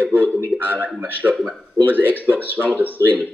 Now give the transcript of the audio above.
יבואו תמיד הלאה עם השלב, קוראים לזה Xbox 720.